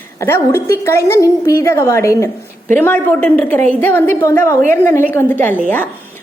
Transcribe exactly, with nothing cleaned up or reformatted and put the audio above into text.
அதான் உடுத்தி களைந்த நின் பீதகவாடைன்னு பெருமாள் போட்டுன்னு இருக்கிற இதை வந்து இப்போ வந்து அவ உயர்ந்த நிலைக்கு வந்துட்டா இல்லையா?